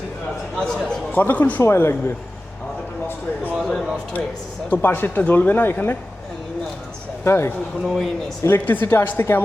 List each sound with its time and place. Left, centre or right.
0.6 s a sound: centre
1.1 s speech: left
1.6 s a woman's voice: left
3.6 s a sound: centre
4.7 s speech: left
7.3 s a woman's voice: left
7.8 s a man's voice: centre
8.4 s a woman's voice: left